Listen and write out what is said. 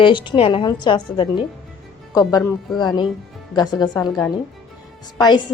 టేస్ట్ని ఎన్హాన్స్ చేస్తుందండి కొబ్బరి ముక్క కానీ గసగసాలు కానీ. స్పైసెస్.